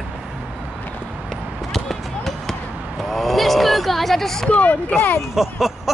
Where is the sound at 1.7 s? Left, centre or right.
Centre.